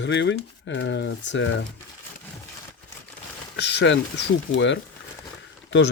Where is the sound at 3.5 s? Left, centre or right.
Left.